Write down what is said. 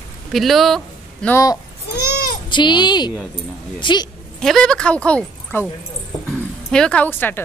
पिल्लू, नो. छी. छी. हे बघ, हे बघ, खाऊ खाऊ खाऊ. हे बघ, खाऊ स्टार्टर.